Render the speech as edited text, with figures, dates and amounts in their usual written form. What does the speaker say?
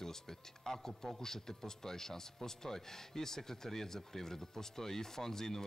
Uspeti. Ako pokušate, postoji šansa. Postoji i Sekretarijat za privredu, postoji i Fond za